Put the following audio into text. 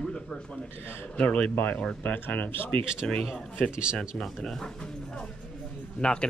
I don't really buy art, but that kind of speaks to me. 50 cents, I'm not gonna